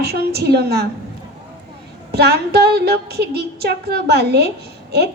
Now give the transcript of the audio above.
আসন ছিল না। প্রান্তর লক্ষ্মী দিকচক্রবালে এক।